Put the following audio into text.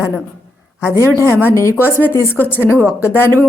అదేమిటి హేమ, నీకోసమే తీసుకొచ్చాను, ఒక్కదాని.